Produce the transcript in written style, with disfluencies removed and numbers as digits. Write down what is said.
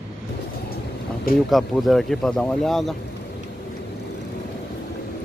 Abri o capô dela aqui para dar uma olhada.